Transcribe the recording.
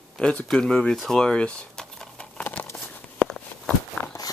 It's a good movie. It's hilarious.